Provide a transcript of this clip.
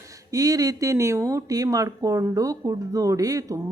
ಈ ರೀತಿ ನೀವು ಟೀ ಮಾಡಿಕೊಂಡು ಕುಡಿದು ನೋಡಿ, ತುಂಬ.